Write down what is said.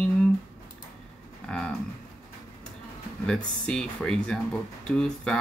Let's see, for example, 2000.